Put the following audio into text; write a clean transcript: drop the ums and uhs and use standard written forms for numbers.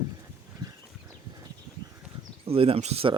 Зайдемо ще.